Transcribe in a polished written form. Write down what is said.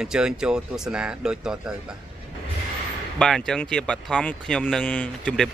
អញ្ជើញចូលទស្សនាដូចតទៅបាទ។ បាទអញ្ចឹងជាបឋមខ្ញុំនឹងជម្រាប